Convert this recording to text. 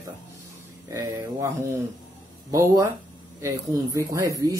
É uma ROM boa, vem com revista.